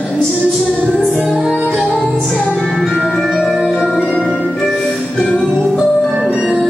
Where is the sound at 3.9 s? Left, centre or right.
Centre.